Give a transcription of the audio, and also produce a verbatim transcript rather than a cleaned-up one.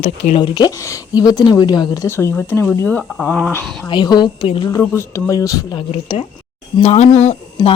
ಅಂತ ಕೇಳೋರಿಗೆ ಇವತ್ತಿನ ವಿಡಿಯೋ ಆಗಿರುತ್ತೆ. ಸೊ ಇವತ್ತಿನ video I hope ಎಲ್ರಿಗೂ ತುಂಬ ಯೂಸ್ಫುಲ್ ಆಗಿರುತ್ತೆ. ನಾನು.